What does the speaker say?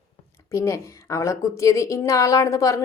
പിന്നെ അവളെ കുത്തിയത് ഇന്ന ആളാണെന്ന് പറഞ്ഞു.